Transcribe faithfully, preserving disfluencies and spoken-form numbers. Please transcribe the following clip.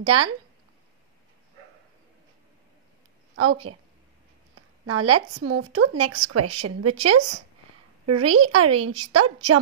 Done? Okay. Now let's move to next question, which is rearrange the jumble.